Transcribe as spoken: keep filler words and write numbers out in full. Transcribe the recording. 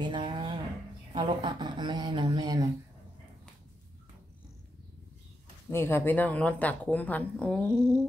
พี่น้องเอาลูกอ่ะอ่ะไม่ให้นะไม่ให้นะ นี่ค่ะพี่น้องนอนตักคุ้มพันโอ้